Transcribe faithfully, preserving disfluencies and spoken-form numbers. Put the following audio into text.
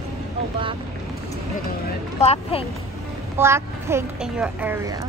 Oh, black. Blackpink. Blackpink in your area.